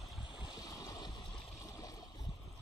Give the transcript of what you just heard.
(no speech)